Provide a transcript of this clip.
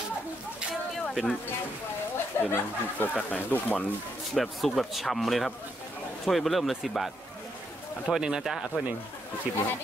เป็น เดี๋ยวนะโฟกัสหน่อยลูกหม่อนแบบสุกแบบฉ่ำเลยครับ ถ้วยเริ่มเลย10 บาท อ่ะถ้วยหนึ่งนะจ๊ะอ่ะถ้วยหนึ่งชิมดูครับ